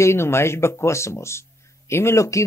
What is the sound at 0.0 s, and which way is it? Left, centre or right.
Speech, left.